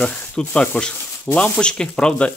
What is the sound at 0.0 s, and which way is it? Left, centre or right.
Speech, centre.